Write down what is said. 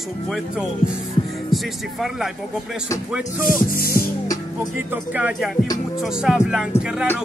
Supuesto. Sí, Farla y poco presupuesto. Poquitos callan y muchos hablan. Qué raro.